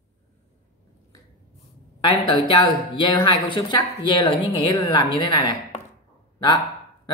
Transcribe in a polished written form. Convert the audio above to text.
Em tự chơi gieo hai con xúc sắc, gieo là như nghĩa làm như thế này nè. Đó.